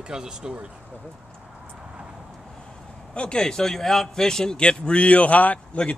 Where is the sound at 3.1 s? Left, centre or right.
Centre.